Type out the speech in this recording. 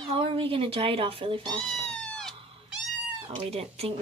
How are we going to dry it off really fast? Oh, we didn't think.